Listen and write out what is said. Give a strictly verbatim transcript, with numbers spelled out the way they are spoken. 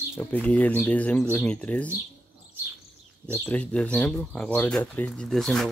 Eu peguei ele em dezembro de dois mil e treze, dia três de dezembro. Agora dia três de dezembro.